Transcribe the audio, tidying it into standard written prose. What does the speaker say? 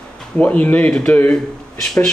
What you need to do, especially